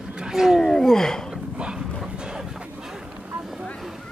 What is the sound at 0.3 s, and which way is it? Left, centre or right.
Roaring cats, centre.